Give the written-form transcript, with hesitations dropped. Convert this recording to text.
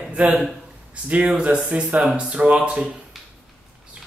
Then steer the system thoroughly.